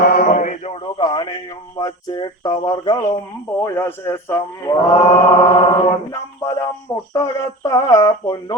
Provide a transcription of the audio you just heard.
പരിചൊടു കാണിയും വച്ചിട്ടവർകളും പോയ ശേഷം പൊന്നമ്പലം മുട്ടകത്ത പൊന്നു.